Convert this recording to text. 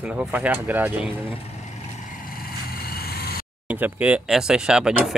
Nós vamos fazer as grades ainda, né? É porque essa chapa de ferro.